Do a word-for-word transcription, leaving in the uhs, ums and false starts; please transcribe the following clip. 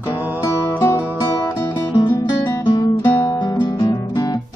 ก่อน